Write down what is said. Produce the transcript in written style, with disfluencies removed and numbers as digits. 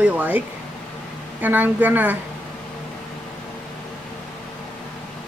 Like, and I'm gonna